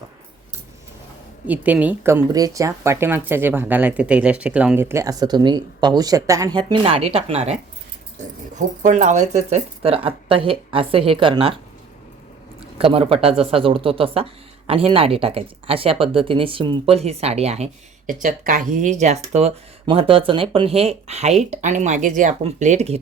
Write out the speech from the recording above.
इथे मी कमरेच्या पाठीमागच्या जे भागाला आहे तिथे इलॅस्टिक लावून घेतले, असं तुम्ही पाहू शकता. आणि ह्यात मी नाडी टाकणार आहे, हुक पण लावायचंच आहे. तर आत्ता हे असं हे करणार, कमरपट्टा जसा जोडतो तसा, आणि हे नाडी टाकायची. अशा पद्धतीने सिंपल ही साडी आहे. याच्यात काहीही जास्त महत्त्वाचं नाही, पण हे हाईट आणि मागे जे आपण प्लेट घेतो.